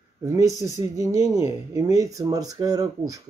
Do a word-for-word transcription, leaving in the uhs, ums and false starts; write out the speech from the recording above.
В месте соединения имеется морская ракушка.